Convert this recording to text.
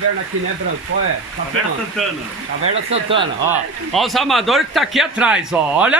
Caverna aqui, né, Branco? Qual é? Caverna Santana. Caverna Santana, ó. Ó os amadores que tá aqui atrás, ó. Olha.